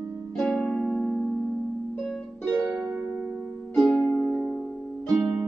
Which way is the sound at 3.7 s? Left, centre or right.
Centre.